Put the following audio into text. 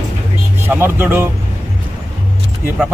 సమర్థుడు, ఈ ప్రపంచ.